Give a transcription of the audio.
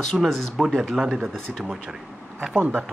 As soon as his body had landed at the city mortuary. I found that.